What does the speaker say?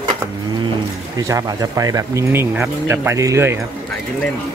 พี่ชาบอาจจะไปแบบนิ่งๆนะครับแต่ไปเรื่อยๆครับ ขายกินเล่น